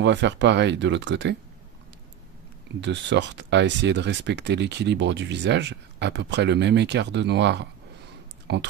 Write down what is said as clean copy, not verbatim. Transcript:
On va faire pareil de l'autre côté, de sorte à essayer de respecter l'équilibre du visage, à peu près le même écart de noir entre